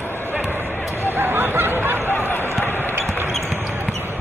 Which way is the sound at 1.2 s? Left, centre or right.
Right.